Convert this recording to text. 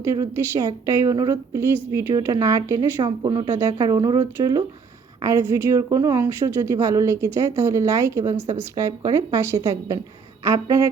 উদ্দেশ্যে একটাই অনুরোধ, প্লিজ ভিডিওটা না টেনে সম্পূর্ণটা দেখার অনুরোধ রইল। আর ভিডিওর কোনো অংশ যদি ভালো লেগে যায় তাহলে লাইক এবং সাবস্ক্রাইব করে পাশে থাকবেন। আপনারা।